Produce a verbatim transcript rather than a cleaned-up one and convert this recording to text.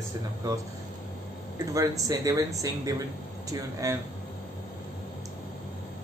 Of course, it weren't saying they weren't saying they would tune and.